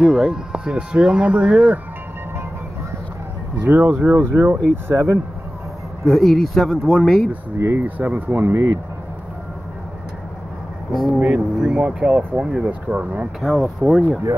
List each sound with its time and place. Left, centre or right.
0.0 s speech: centre
3.5 s speech: right
3.8 s speech: right
4.1 s speech: right
6.0 s speech: centre
7.5 s speech: right
7.8 s speech: right
8.3 s speech: right
11.1 s speech: right
11.5 s speech: centre
12.6 s speech: right
13.4 s speech: centre